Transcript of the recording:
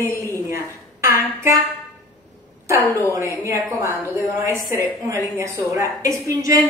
In linea, anca, tallone, mi raccomando, devono essere una linea sola, e spingendo.